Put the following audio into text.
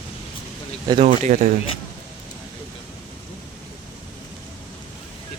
इथून उलटी घेता इथून.